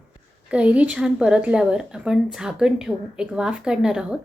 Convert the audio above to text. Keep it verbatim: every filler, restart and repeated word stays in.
कैरी छान परतल्यावर आपण झाकण ठेवून एक वाफ काढणार आहोत.